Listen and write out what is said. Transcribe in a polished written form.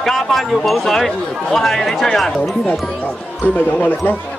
加班要補水，我係李卓人。兩邊係平衡，佢咪有個力咯。